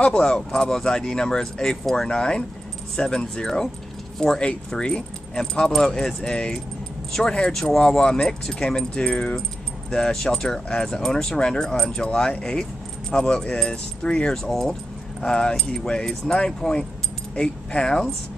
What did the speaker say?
Pablo. Pablo's ID number is A4970483, and Pablo is a short-haired Chihuahua mix who came into the shelter as an owner surrender on July 8th. Pablo is 3 years old. He weighs 9.8 pounds.